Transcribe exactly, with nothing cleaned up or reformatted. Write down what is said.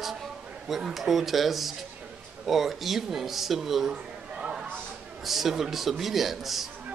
Written protest, or even civil, civil disobedience.